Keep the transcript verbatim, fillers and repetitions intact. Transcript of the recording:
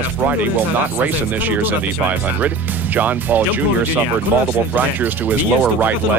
Friday will not race in this year's Indy five hundred. John Paul Junior suffered multiple fractures to his lower right leg.